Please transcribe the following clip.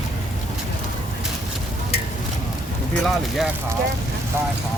คุณพี่ราดหรือแยกครับ ได้ครับ